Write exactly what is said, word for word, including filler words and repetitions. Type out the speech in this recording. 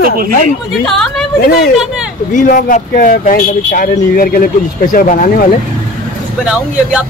मुझे काम है, मुझे घर जाना है। वी लोग आपके फैंस अभी चाह रहे न्यू ईयर के लिए कुछ स्पेशल बनाने वाले। कुछ बनाऊंगी अभी, आप।